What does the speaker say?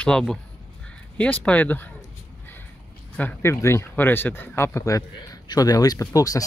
Labu iespaidu, ka tirdziņu varēsiet apmeklēt šodien līdz pat pulksten.